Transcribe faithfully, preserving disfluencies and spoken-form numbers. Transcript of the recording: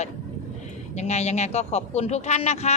ยังไงยังไงก็ขอบคุณทุกท่านนะคะ